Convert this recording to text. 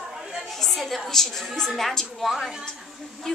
He said that we should use a magic wand. You